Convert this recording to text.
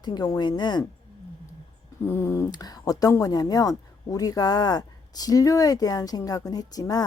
같은 경우에는 어떤 거냐면 우리가 진료에 대한 생각은 했지만.